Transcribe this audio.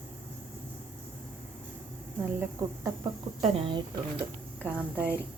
നല്ല കുട്ടപ്പക്കുട്ടനായിട്ടുണ്ട് കാന്താരി.